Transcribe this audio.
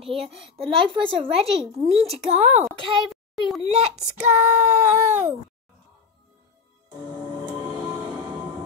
Here, the lifeboats are ready. We need to go. Okay, let's go.